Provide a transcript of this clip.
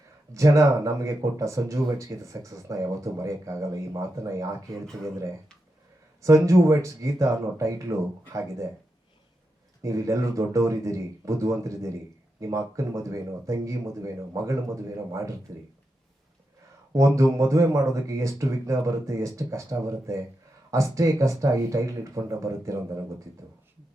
ಜನ ನಮಗೆ ಕೊಟ್ಟ ಸಂಜು ವೆಡ್ಸ್ ಗೀತಾ ಸಕ್ಸಸ್ನ ಯಾವತ್ತೂ ಮರೆಯೋಕ್ಕಾಗಲ್ಲ. ಈ ಮಾತನ್ನು ಯಾಕೆ ಹೇಳ್ತೀನಿ ಅಂದರೆ, ಸಂಜು ವೆಡ್ಸ್ ಗೀತಾ ಅನ್ನೋ ಟೈಟ್ಲು ಆಗಿದೆ. ನೀವು ಇಲ್ಲೆಲ್ಲರೂ ದೊಡ್ಡವರಿದ್ದೀರಿ, ಬುದ್ಧಿವಂತರಿದ್ದೀರಿ. ನಿಮ್ಮ ಅಕ್ಕನ ಮದುವೆನೋ, ತಂಗಿ ಮದುವೆನೋ, ಮಗಳ ಮದುವೆನೋ ಮಾಡಿರ್ತೀರಿ. ಒಂದು ಮದುವೆ ಮಾಡೋದಕ್ಕೆ ಎಷ್ಟು ವಿಘ್ನ ಬರುತ್ತೆ, ಎಷ್ಟು ಕಷ್ಟ ಬರುತ್ತೆ, ಅಷ್ಟೇ ಕಷ್ಟ ಈ ಟೈಟ್ಲ್ ಇಟ್ಕೊಂಡ್ರೆ ಬರುತ್ತೆ ಅನ್ನೋದು ನನಗೆ ಗೊತ್ತಿತ್ತು.